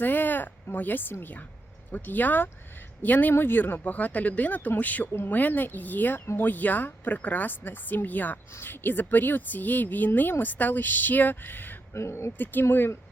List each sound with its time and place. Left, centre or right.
0.0 s a sound: left
1.2 s a woman's voice: left
11.9 s speech: left
12.4 s a woman's voice: left
12.6 s speech: left